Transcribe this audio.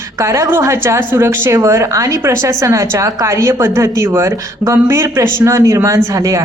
कारागृहाच्या सुरक्षेवर आणि प्रशासनाच्या कार्यपद्धतीवर गंभीर प्रश्न निर्माण झाले.